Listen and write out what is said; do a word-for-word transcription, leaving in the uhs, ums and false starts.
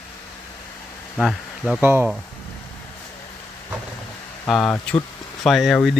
นะแล้วก็ อ่าชุดไฟ แอล อี ดี